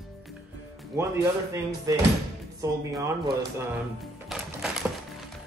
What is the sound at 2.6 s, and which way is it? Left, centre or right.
Speech, centre.